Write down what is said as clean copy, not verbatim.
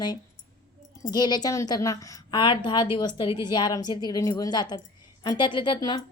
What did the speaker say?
नाही. गेल्याच्या नंतर ना 8-10 दिवस तरी तिचे आरामशीर तिकडे निघून जातात. आणि त्यातल्या त्यात ना.